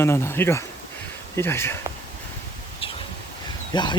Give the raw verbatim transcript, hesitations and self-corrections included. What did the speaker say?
나, 나, 이리 와. 이리 와, 이리 와. 야.